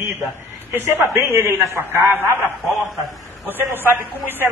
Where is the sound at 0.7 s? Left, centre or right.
Right.